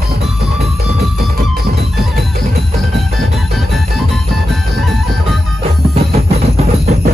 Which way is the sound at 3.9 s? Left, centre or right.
Centre.